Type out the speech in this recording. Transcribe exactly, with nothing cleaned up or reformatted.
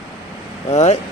Đấy.